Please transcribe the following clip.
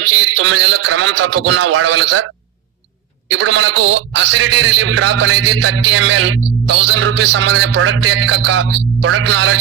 నుంచి 9 నెలల క్రమం తప్పకుండా వాడవాలి సార్. ఇప్పుడు మనకు acidity relief drop అనేది 30 ml 1000 rupees సంబంధించిన ప్రొడక్ట్ యొక్క ప్రొడక్ట్ నాలెడ్జ్.